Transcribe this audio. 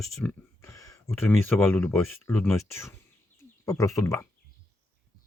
o które miejscowa ludność po prostu dba.